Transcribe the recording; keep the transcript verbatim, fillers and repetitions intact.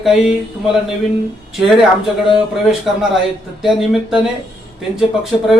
काही तुम्हाला नवीन चेहरे आमच्याकडं प्रवेश करणार आहेत, तर त्या निमित्ताने त्यांचे पक्षप्रवेश.